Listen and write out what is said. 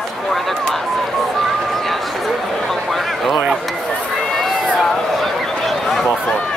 Four other classes. Yeah, she's homework. Going. Buffalo.